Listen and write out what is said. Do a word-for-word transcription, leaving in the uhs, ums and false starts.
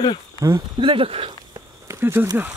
हाँ?